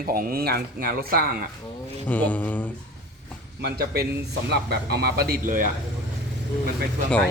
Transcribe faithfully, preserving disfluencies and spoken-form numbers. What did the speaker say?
ของงานงานรถสร้างอ่ะ อืม มันจะเป็นสำหรับแบบเอามาประดิษฐ์เลยอ่ะ มันเป็นเฟือง โอ้